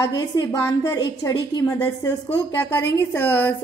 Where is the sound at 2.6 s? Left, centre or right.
Left.